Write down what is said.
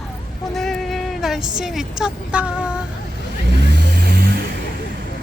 오늘 날씨 미쳤다.